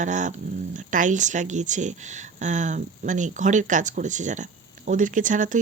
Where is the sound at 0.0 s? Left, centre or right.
Right.